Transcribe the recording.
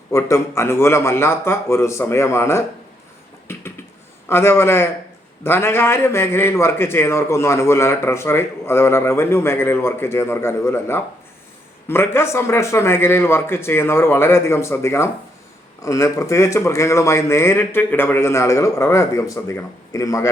ഒട്ടും അനുകൂലമല്ലാത്ത ഒരു സമയമാണ്. അതേപോലെ ധനകാര്യ മേഖലയിൽ വർക്ക് ചെയ്യുന്നവർക്കൊന്നും അനുകൂലമല്ല. ട്രഷറി, അതേപോലെ റവന്യൂ മേഖലയിൽ വർക്ക് ചെയ്യുന്നവർക്ക് അനുകൂലമല്ല. മൃഗസംരക്ഷണ മേഖലയിൽ വർക്ക് ചെയ്യുന്നവർ വളരെയധികം ശ്രദ്ധിക്കണം. പ്രത്യേകിച്ച് മൃഗങ്ങളുമായി നേരിട്ട് ഇടപഴകുന്ന ആളുകൾ വളരെയധികം ശ്രദ്ധിക്കണം. ഇനി മകരം.